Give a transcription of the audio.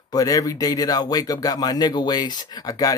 But every day that I wake up, got my nigga ways. I gotta